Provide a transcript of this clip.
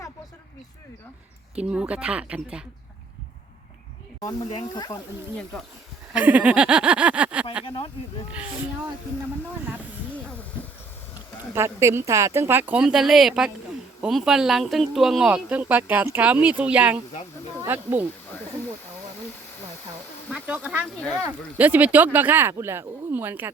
กินหมูกระทะกันจ้ะ นอนมาเลี้ยงเขาก่อนอันนี้ยังก็ ไปก็นอนอึดเลย ข้าวเหนียวอะกินแล้วมันนอนหลับดี ผักเต็มถาดทั้งผักขมทะเลผักขมฝรั่งทั้งตัวงอกทั้งผักกาดขาวมีทุกอย่างผักบุ้ง มาจกกระทั่งพี่เด้อ เดี๋ยวสิไปจกดอกค่ะพูดละอู้มวนค่ะ